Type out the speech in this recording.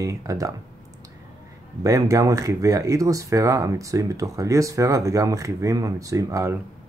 אדם. בהם גם רכיבי ההידרוספירה המצויים בתוך הליוספירה וגם רכיבים המצויים על.